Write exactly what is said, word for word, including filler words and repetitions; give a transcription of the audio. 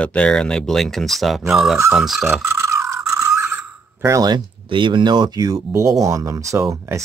Out there and they blink and stuff and all that fun stuff. Apparently, they even know if you blow on them. So I